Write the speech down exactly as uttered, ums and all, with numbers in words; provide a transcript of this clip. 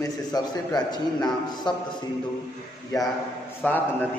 में से सबसे प्राचीन नाम सप्त सिंधु या सात नदी।